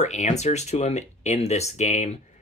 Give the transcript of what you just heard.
Answers to him in this game.